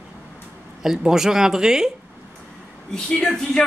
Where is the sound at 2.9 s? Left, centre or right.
Centre.